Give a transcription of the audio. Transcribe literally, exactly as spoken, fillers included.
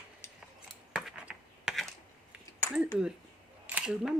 มันอืด อืดมา